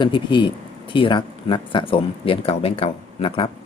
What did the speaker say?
อนๆพี่ๆที่รักนักสะสมเหรียญเก่าแบงก์เก่านะครับ